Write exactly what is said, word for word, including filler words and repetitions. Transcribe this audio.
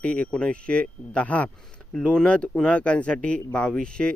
एकोणीसशे दहा, लोणंद उन्हाळा कांद्यासाठी बावीसशे.